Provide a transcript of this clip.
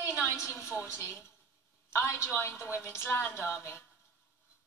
In 1940, I joined the Women's Land Army.